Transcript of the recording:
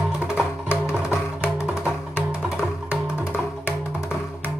(no speech)